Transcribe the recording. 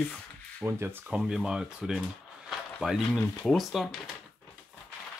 Und jetzt kommen wir mal zu dem beiliegenden Poster.